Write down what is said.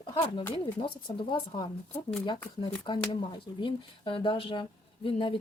Гарно, він відноситься до вас гарно. Тут ніяких нарікань немає. Він навіть.